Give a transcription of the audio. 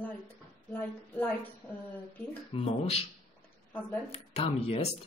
Light pink. Mąż. Husband. Tam jest.